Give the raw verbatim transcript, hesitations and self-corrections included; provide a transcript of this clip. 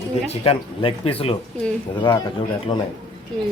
ఇది chicken leg పీసులు. ఇదిగో అక్కడ చూడు ఎట్లున్నాయి.